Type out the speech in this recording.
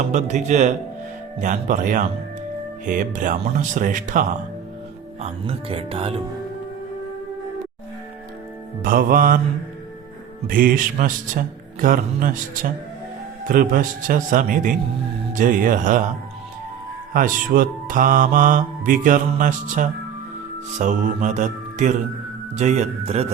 സംബന്ധിച്ച് ഞാൻ പറയാം. ഹേ ബ്രാഹ്മണ ശ്രേഷ്ഠ, അങ്ങ് കേട്ടാലും. ഭവാൻ ഭീഷ്മശ്ച കർണശ്ച കൃപശ്ച സമിതിഞ്ജയഃ അശ്വത്ഥാമാ വികർണശ്ച സൗമദത്തിർ ജയദ്രഥ.